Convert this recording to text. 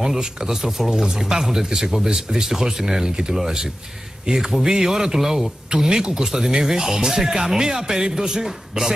Όντως καταστροφολογούν. Υπάρχουν τέτοιες εκπομπές δυστυχώς στην ελληνική τηλεόραση. Η εκπομπή «Η ώρα του λαού» του Νίκου Κωνσταντινίδη σε καμία περίπτωση.